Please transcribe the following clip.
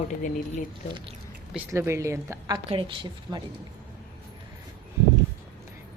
ಇಲ್ಲಿತ್ತು ಬಿಸಿಲು ಬೆಳ್ಳಿ ಅಂತ ಆ ಕಡೆಗೆ ಶಿಫ್ಟ್ ಮಾಡಿದ್ದೀನಿ.